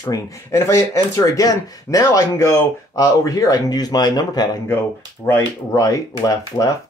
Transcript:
Screen. And if I hit enter again, now I can go over here. I can use my number pad. I can go right, right, left, left.